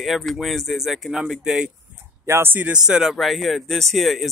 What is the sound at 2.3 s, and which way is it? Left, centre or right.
Speech, right.